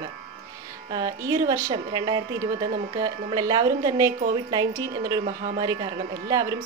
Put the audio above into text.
ഈ ഒരു വർഷം 2020 നമ്മളെല്ലാവരും തന്നെ COVID-19 എന്നുള്ളൊരു മഹാമാരി കാരണം എല്ലാവരും